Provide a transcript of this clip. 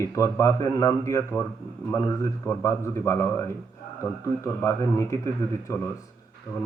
তোর বাপের নাম দিয়া তোর মানুষ যদি, তোর বাপ যদি ভালো হয়, তখন তুই তোর বাপের নীতিতে যদি চলস, তখন।